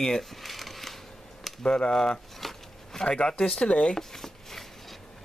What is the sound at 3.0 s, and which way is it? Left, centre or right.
Speech, left.